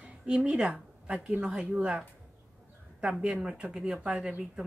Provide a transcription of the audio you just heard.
Y mira, aquí nos ayuda también nuestro querido padre Víctor.